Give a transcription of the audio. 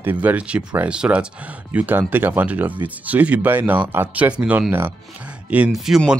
At a very cheap price so that you can take advantage of it. So if you buy now at 12 million now, in few months